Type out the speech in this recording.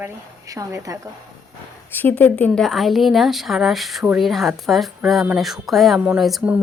সঙ্গে থাকো। শীতের দিনটা আইলেই না সারা শরীর হাত পা পুরা মানে শুকায়া মনে হয় যেমন।